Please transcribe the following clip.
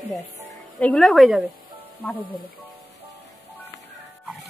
ব্যাস, এগুলোই হয়ে যাবে মাছের ঝোলে।